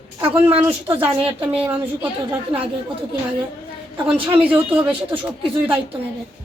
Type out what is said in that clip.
এখন মানুষ তো জানে একটা মেয়ে মানুষই কতটা কি লাগে, কত কি লাগে। এখন স্বামী যেহেতু হবে সে তো সব কিছুই দায়িত্ব নেবে।